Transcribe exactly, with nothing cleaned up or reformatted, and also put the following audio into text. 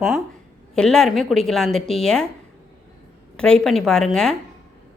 எல்லாருமே குடிக்கலாம் அந்த டீயை. ட்ரை பண்ணி பாருங்கள்.